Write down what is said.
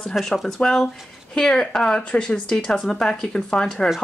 In her shop as well. Here are Trish's details on the back. You can find her at